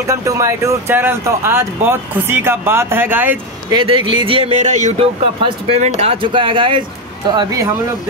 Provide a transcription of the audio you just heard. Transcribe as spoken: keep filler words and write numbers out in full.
Welcome to my YouTube channel. तो आज बहुत खुशी का बात है गाइज, ये देख लीजिए मेरा यूट्यूब का फर्स्ट पेमेंट आ चुका है गाइज। तो अभी हम लोग।